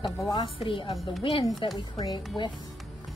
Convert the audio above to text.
The velocity of the wind that we create with